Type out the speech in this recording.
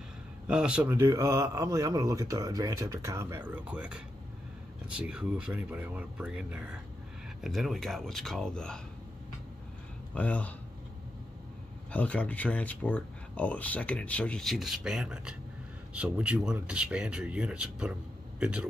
Something to do. I'm going to look at the advance after combat real quick and see who, if anybody, I want to bring in there. And then we got what's called the, well, helicopter transport. Oh, second insurgency disbandment. So would you want to disband your units and put them into the